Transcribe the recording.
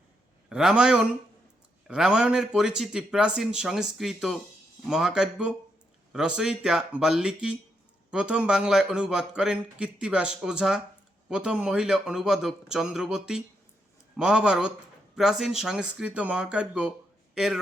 রামায়ণ। রামায়ণের পরিচিতি প্রাচীন সংস্কৃত মহাকাব্য, রচয়িতা বাল্মীকি। প্রথম বাংলায় অনুবাদ করেন কৃত্তিবাস ওঝা। প্রথম মহিলা অনুবাদক চন্দ্রবতী। মহাভারত প্রাচীন সংস্কৃত মহাকাব্য, এর।